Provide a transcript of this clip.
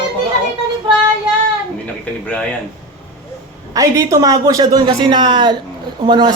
Hindi nakita ni Brian. Hindi nakita ni Brian. Ay, di tumago siya doon kasi na umano.